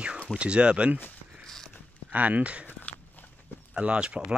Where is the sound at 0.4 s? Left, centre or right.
Right.